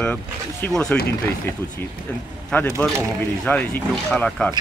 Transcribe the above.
Sigur o să uit dintre instituții. Într-adevăr, o mobilizare, zic eu, ca la carte.